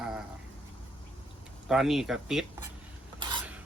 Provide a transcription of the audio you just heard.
ตอนนี้ก็ติด